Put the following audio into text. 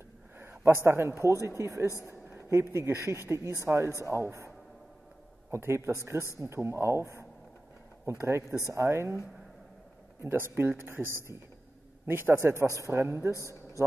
Was darin positiv ist, hebt die Geschichte Israels auf und hebt das Christentum auf und trägt es ein in das Bild Christi. Nicht als etwas Fremdes,